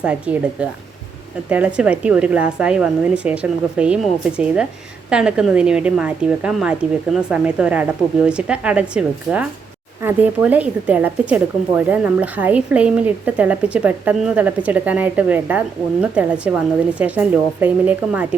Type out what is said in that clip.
ആക്കി എടുക്കുക. തിളച്ച് വറ്റി ഒരു ഗ്ലാസ്സായി വന്നതിന് ശേഷം നമുക്ക് ഫ്ലെയിം ഓഫ് ചെയ്ത് തണുക്കുന്നതിന് വേണ്ടി മാറ്റി വെക്കാം. മാറ്റി വെക്കുന്ന സമയത്ത് ഒരടപ്പ് ഉപയോഗിച്ചിട്ട് അടച്ച് വെക്കുക. അതേപോലെ ഇത് തിളപ്പിച്ചെടുക്കുമ്പോൾ നമ്മൾ ഹൈ ഫ്ലെയിമിലിട്ട് തിളപ്പിച്ച് പെട്ടെന്ന് തിളപ്പിച്ചെടുക്കാനായിട്ട് വേണ്ട. ഒന്ന് തിളച്ച് വന്നതിന് ശേഷം ലോ ഫ്ലെയിമിലേക്ക് മാറ്റി.